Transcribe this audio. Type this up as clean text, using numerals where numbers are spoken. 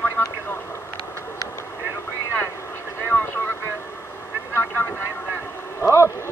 まりますけど、6位以内、そして J1 昇格、全然諦めてないので。